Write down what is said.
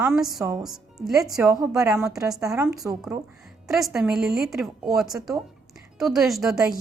Соус. Для цього беремо 300 г цукру, 300 мл оцету, туди ж додаємо.